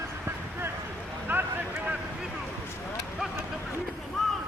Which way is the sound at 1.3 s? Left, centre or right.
Right.